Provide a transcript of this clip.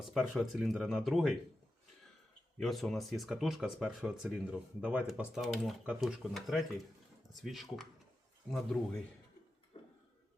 З першого циліндра на другий. І ось у нас є катушка з першого циліндру. Давайте поставимо катушку на третій, а свічку на другий.